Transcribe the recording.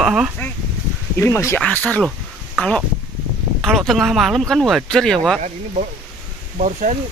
Ini masih asar loh. Kalau tengah malam kan wajar ya, Wak. Ini barusan.